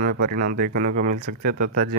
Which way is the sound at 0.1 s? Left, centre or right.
Right.